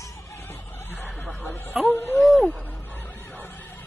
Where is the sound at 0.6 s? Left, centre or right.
Left.